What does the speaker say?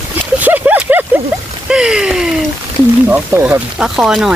สองโตครับ ปลาค่อน้อ